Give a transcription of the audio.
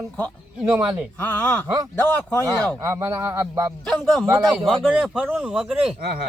ઇનો માલે. હા. હા? દવા ખોઈ લાવ. હા, મને આ કેમ કે હું તો વગરે ફરું ને વગરે. હા.